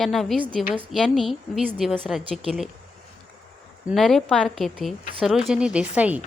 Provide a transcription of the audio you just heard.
यांनी 20 दिवस राज्य केले. नरे पार्क येथे सरोजिनी देसाई.